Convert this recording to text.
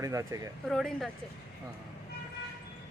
ರೋಡಿಂದ ಆಚೆಗೆ. ರೋಡಿಂದ ಆಚೆ. ಹಾಂ.